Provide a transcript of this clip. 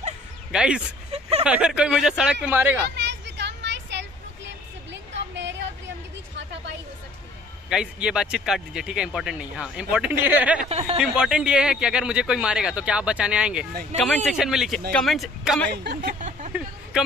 Guys अगर कोई मुझे सड़क पे मारेगा, Priyam has become my self-proclaimed sibling, तो अब मेरे और प्रियम के बीच हाथापाई हो सकती है। गाइस ये बातचीत काट दीजिए, ठीक है, इंपॉर्टेंट नहीं है। हाँ, इंपॉर्टेंट ये है कि अगर मुझे कोई मारेगा तो क्या आप बचाने आएंगे? नहीं। कमेंट सेक्शन में लिखिए, नहीं। कमेंट।